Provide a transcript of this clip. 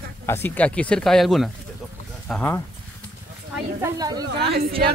Así que aquí cerca hay alguna. Ajá. Ahí está el gran.